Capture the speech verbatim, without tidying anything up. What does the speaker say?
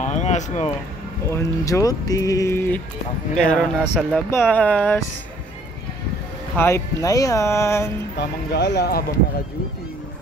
Angas, no? On duty. Pero nasa labas. Hype na yan. Tamang gala habang naka-duty.